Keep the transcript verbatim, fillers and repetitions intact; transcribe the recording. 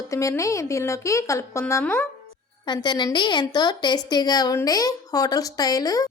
కొత్తిమీరని దీనిలోకి కలుపుకుందాము. అంతేనండి, ఎంతో టేస్టీగా ఉండి హోటల్ స్టైల్.